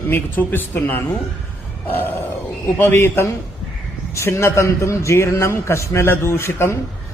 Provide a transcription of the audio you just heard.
మీకు చూపిస్తున్నాను. ఉపవీతం చిన్నతంతుం జీర్ణం కష్మెల దూషితం.